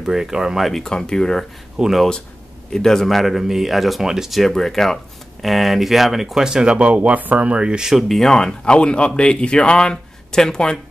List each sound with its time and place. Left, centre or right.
0.0 s speech: centre
0.7 s speech: centre
1.8 s speech: centre
2.7 s speech: centre
4.4 s speech: centre
7.9 s speech: centre